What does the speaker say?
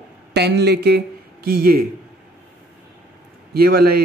10 लेके कि ये वाला।